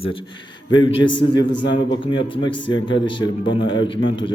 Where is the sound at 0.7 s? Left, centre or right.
Left.